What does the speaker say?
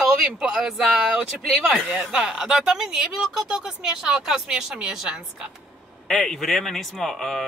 Ovim za očepljivanje, da, to mi nije bilo kao toliko smiješno, ali kao smiješno mi je ženska. E, i vrijeme nismo.